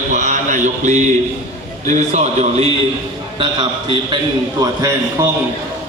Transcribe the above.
ว่านายกลี หรือสอดยอลีนะครับที่เป็นตัวแทนของ